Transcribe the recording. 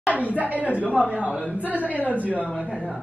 你在 Energy 的画面好了，你真的是 Energy 了，我们来看一下。